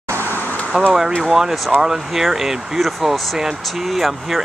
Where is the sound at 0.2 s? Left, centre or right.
Left.